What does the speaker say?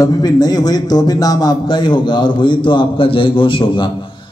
कभी भी नहीं हुई तो भी नाम आपका ही होगा, और हुई तो आपका जय घोष होगा।